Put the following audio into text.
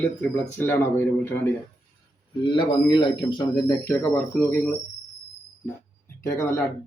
XXL-ആണ് available. കണ്ടില്ലേ? നല്ല ഭംഗിയുള്ള ഐറ്റംസാണ്. ഇതിന്റെ നെക്കിലൊക്കെ വർക്ക് നോക്കി നിങ്ങൾ. നെക്കിലൊക്കെ നല്ല.